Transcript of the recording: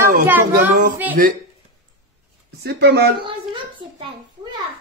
Oh, Torgamord V. C'est pas mal. Heureusement que c'est pas une couleur.